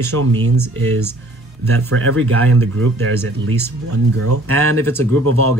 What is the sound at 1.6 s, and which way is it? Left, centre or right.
Speech, right.